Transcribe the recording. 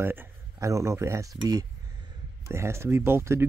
But I don't know if it has to be bolted to